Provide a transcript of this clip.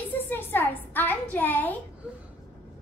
Sister Stars, I'm Jay.